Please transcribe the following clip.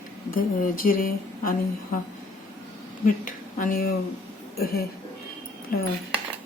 जिरे आणि हा मीठ आणि हे आपलं.